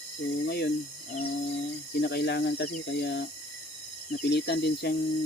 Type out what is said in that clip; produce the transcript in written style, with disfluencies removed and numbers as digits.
So ngayon, kinakailangan kasi kaya napilitan din siyang.